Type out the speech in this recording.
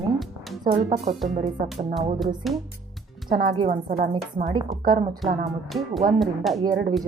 ಸ್ವಲ್ಪ ಕೊತ್ತಂಬರಿ ಸೊಪ್ಪನ್ನು ಉದುರಿಸಿ ಚೆನ್ನಾಗಿ ಒಂದು ಸಲ ಮಿಕ್ಸ್ ಮಾಡಿ ಕುಕ್ಕರ್ ಮುಚ್ಚಳನ ಮುಚ್ಚಿ 1ರಿಂದ 2 ವಿಜಿಲ್.